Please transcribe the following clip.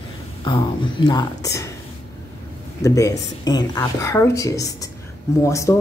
Not the best. And I purchased more store.